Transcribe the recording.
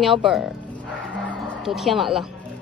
鸟本儿都添完了。